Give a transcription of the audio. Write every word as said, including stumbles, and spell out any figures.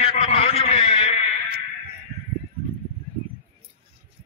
पर पहुंच चुके हैं।